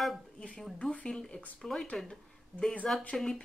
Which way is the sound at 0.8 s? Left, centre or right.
Left.